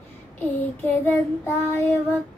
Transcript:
एकदन्ताय.